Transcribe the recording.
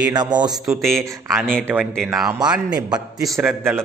నమోస్తుతే అనేటువంటి నామాన్ని భక్తి శ్రద్ధలతో.